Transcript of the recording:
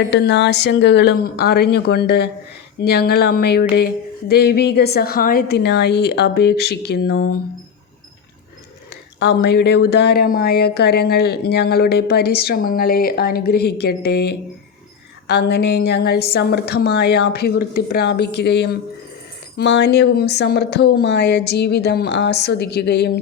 അലട്ടുന്ന ആശങ്കകളും അറിഞ്ഞുകൊണ്ട് ഞങ്ങൾ അമ്മയുടെ ദൈവിക സഹായത്തിനായി അപേക്ഷിക്കുന്നു. അമ്മയുടെ ഉദാരമായ കരങ്ങൾ ഞങ്ങളുടെ പരിശ്രമങ്ങളെ അനുഗ്രഹിക്കട്ടെ. അങ്ങനെ ഞങ്ങൾ സമൃദ്ധമായ അഭിവൃദ്ധി പ്രാപിക്കുകയും മാന്യവും സമൃദ്ധവുമായ ജീവിതം ആസ്വദിക്കുകയും.